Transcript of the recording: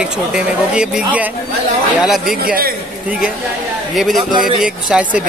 एक छोटे में, वो भी ये बिक गया है, ये वाला बिक गया है, ठीक है। ये भी देख लो, ये भी एक शायद से।